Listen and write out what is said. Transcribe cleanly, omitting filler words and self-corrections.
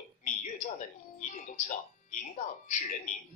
《芈月传》的你一定都知道，嬴荡是人名。